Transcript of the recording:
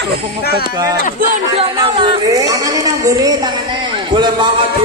Bondo malah. Tangane nang mburi, tangane. Boleh banget.